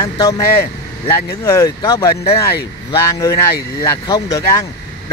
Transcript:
Ăn tôm he là những người có bệnh thế này và người này là không được ăn.